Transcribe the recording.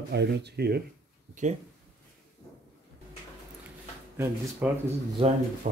Island here, okay? And this part is designing.